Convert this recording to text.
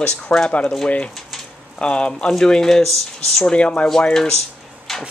This crap out of the way. Undoing this, sorting out my wires, and